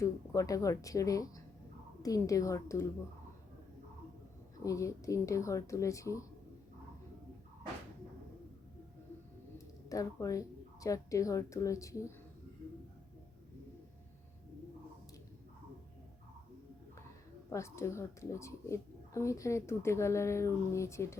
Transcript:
কটা ঘর ছেড়ে তিনটে ঘর তুলব। এই যে তিনটে ঘর তুলেছি, তারপরে চারটে ঘর তুলেছি, পাঁচটে ঘর তুলেছি। আমি এখানে তুতে কালারের উল নিয়েছি এটা।